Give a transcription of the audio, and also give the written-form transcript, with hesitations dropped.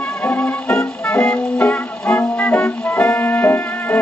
(no speech)